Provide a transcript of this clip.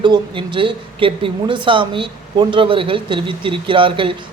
என்று KP Munusamy போன்றவர்கள் தெரிவித்திருக்கிறார்கள்.